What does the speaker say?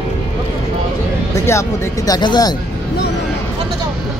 দেখি আপু, দেখি দেখা যায়।